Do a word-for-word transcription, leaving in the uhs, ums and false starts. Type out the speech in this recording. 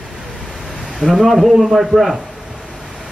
And I'm not holding my breath.